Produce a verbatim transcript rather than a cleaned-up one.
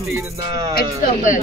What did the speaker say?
It's so good.